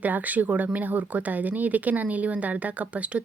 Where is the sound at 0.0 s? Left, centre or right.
Centre.